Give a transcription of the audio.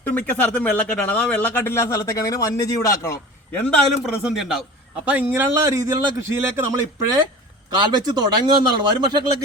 മിക്ക സ്ഥലത്തും വെള്ളക്കെട്ടാണ്. അതാ വെള്ളക്കെട്ടില്ലാത്ത സ്ഥലത്തൊക്കെ ആണെങ്കിൽ വന്യജീവിയുടെ ആക്രമണം, എന്തായാലും പ്രതിസന്ധി ഉണ്ടാവും. അപ്പൊ ഇങ്ങനെയുള്ള രീതിയിലുള്ള കൃഷിയിലേക്ക് നമ്മൾ ഇപ്പോഴേ കാൽവെച്ച് തുടങ്ങുക എന്നുള്ളതാണ്. വരും വർഷങ്ങളിലൊക്കെ.